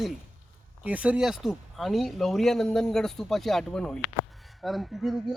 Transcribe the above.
केसरिया स्तूप आणि लौरिया नंदनगड स्तूपाची आठवण होईल, कारण तिथे देखील.